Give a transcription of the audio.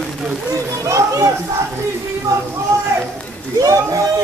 Broj 3 Nataša Kojičić, Knežević 1842 godine.